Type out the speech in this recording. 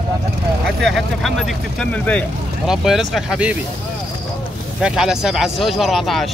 حتى محمد يكتب تم البيع. ربي يرزقك حبيبي. فك على 7 الزوج و14.